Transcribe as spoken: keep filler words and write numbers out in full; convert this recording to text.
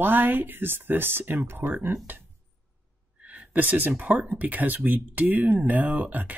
Why is this important? This is important because we do know a